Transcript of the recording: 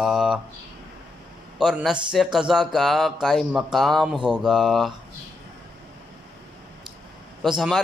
और नस्स क़ज़ा का कायम मकाम होगा। बस हमारे।